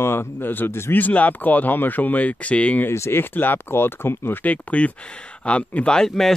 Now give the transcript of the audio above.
Also das Wiesenlabkraut haben wir schon mal gesehen, das echte Labkraut kommt nur Steckbrief. Im Waldmeister.